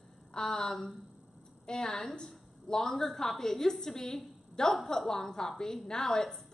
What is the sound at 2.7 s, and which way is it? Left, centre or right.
A woman's voice, centre.